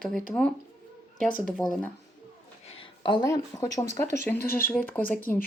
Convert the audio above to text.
Тому я задоволена. Але хочу вам сказати, що він дуже швидко закінчується.